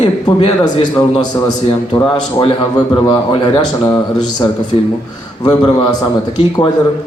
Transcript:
І Побєда, звісно, вносила свій антураж. Ольга вибрала, Ольга Ряшина, режисерка фільму, вибрала саме такий колір.